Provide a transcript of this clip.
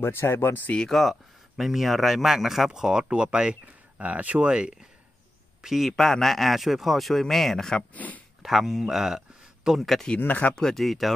เบิร์ดชัยบอนสีก็ไม่มีอะไรมากนะครับ ขอตัวไป ช่วย พี่ป้าน้าอาช่วยพ่อช่วยแม่นะครับ ทำ ต้นกฐินนะครับ เพื่อที่จะ